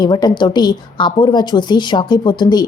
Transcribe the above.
ఇవ్వటంతో అపూర్వ చూసి షాక్ అయిపోతుంది.